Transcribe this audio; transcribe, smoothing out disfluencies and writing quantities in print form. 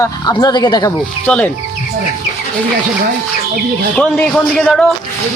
আপনাদেরকে দেখাবো, চলেন। কোন দিকে যাবো?